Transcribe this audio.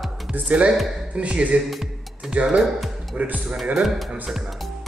ድስቴ ላይ ትንሽ የዘይት ጥጃለሁ። ወደ ድስቱ ጋር እንሄዳለን። አመሰግናለሁ።